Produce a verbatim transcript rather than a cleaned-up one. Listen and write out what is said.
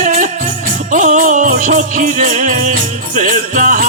ও সখী রে, যে।